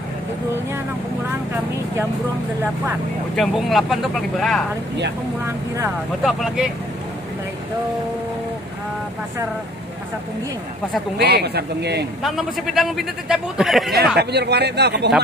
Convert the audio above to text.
Judulnya nang pemulaan kami Jambrong Delapan. Oh, Jambrong Delapan tuh paling viral. Paling iya. Pemulaan viral. Betul, apa lagi? Nah, itu Pasar Tungging. Pasar Tungging. Oh, Pasar Tungging. Nang sepeda nang pina tecabut tuh. Ya, tapi jual kuarit tuh, ke.